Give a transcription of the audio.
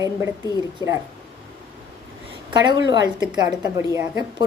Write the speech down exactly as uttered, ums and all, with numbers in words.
பயன்படுத்தி இருக்கிறார். கடவுள் வாழ்த்துக்கு அடுத்தபடியாக.